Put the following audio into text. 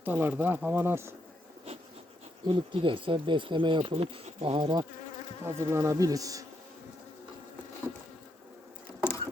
Haftalarda havalar ılık giderse besleme yapılıp bahara hazırlanabilir.